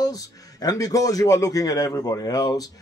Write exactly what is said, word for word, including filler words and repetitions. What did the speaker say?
else, and because you are looking at everybody else,